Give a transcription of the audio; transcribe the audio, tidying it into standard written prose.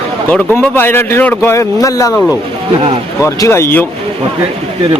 കൊടുക്കുമ്പോ 18-ന് കൊടുക്കുക എന്നല്ലാന്നുള്ളൂ, കുറച്ച് കഴിയും. കുറച്ച്.